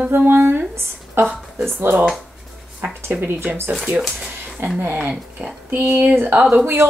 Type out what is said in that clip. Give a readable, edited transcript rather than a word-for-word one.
Of the ones. Oh, this little activity gym, so cute. And then got these. Oh, the wheel.